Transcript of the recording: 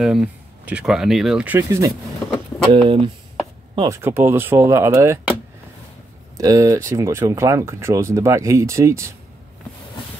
Just quite a neat little trick, isn't it? Oh, there's a couple others fall that are there. It's even got its own climate controls in the back, heated seats.